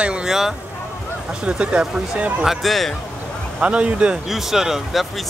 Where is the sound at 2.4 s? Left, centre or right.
Centre.